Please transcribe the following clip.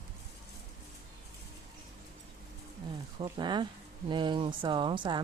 ครบนะ 1 2 3